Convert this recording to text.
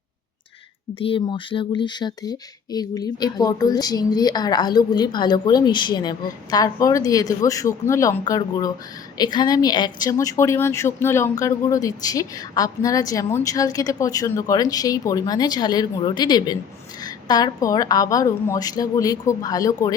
দিয়ে মশলাগুলির সাথে এগুলি এই পটল, চিংড়ি আর আলুগুলি ভালো করে মিশিয়ে নেব। তারপর দিয়ে দেব শুকনো লঙ্কার গুঁড়ো। এখানে আমি 1 চামচ পরিমাণ শুকনো লঙ্কার গুঁড়ো দিচ্ছি। আপনারা যেমন ঝাল খেতে পছন্দ করেন সেই পরিমাণে ঝালের গুঁড়োটি দেবেন। তারপর আবারও মশলাগুলি খুব ভালো করে।